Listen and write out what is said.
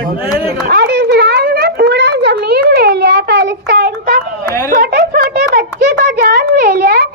और इजराइल ने पूरा जमीन ले लिया है पैलेस्टाइन का, छोटे छोटे बच्चे का जान ले लिया है।